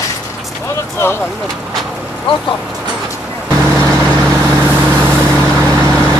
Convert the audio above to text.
Pronto?